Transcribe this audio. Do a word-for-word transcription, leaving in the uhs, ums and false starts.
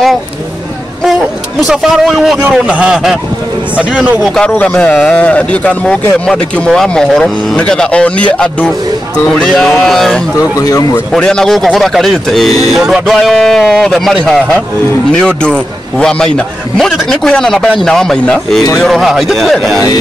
Mu- Mũcabara ũyũ wothe ũrona haha, ndiũĩ no gũka arũgame haha, ndiũĩ kana mũkĩhe mwandĩki ũmwe wa mohoro nĩgetha onie andũ ũrĩa Tũkũhe ũmwe. Ũrĩa na gũkũ gũthakarĩte, tondũ andũ aya othe marĩ haha nĩ ũndũ wa Maina. Mũnjĩte nĩ kũheana namba ya nyina wa Maina tũrĩ oro haha, ithe ti wega.